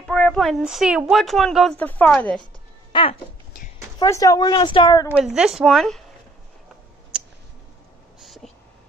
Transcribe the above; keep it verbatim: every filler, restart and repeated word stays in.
Airplanes and see which one goes the farthest. Ah. First up, we're gonna start with this one. Let's see.